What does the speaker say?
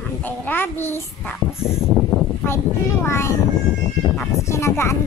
Anti-rabies, tapos 5 in 1, tapos tinagaan.